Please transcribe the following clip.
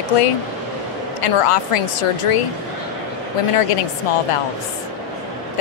And we're offering surgery, women are getting small valves.